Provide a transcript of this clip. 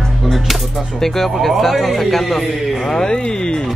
Con el chicotazo. Ten cuidado porque están sacando. Ay.